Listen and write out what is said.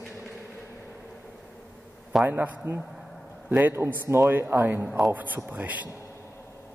Weihnachten lädt uns neu ein, aufzubrechen.